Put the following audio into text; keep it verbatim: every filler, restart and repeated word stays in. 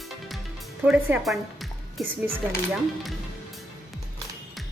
थोडेसे आपण किसमिस घालूया.